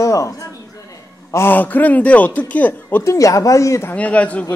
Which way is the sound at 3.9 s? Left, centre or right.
Centre.